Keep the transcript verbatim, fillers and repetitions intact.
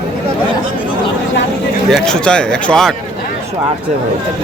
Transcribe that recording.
একশো চায়, একশো আট। একশো আট। ভাই।